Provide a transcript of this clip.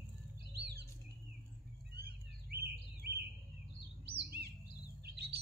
(no speech)